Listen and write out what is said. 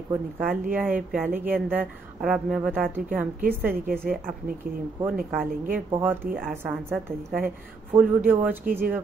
को निकाल लिया है प्याले के अंदर और अब मैं बताती हूँ कि हम किस तरीके से अपनी क्रीम को निकालेंगे। बहुत ही आसान सा तरीका है, full video watch कीजिएगा।